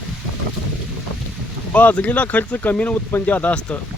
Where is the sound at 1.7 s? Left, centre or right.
Left.